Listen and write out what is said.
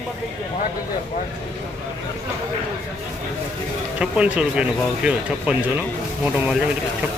5600 રૂપિયાનો ભાવ થયો, 5600નો મોટો માલ છે મિત્રો.